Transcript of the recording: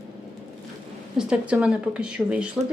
Ось так це в мене поки що вийшло.